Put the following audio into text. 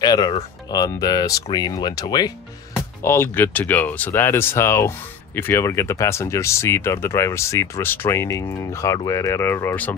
Error on the screen went away. All good to go. So that is how, if you ever get the passenger seat or the driver's seat restraining hardware error or something.